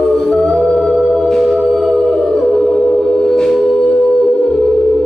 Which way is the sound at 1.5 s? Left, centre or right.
Centre.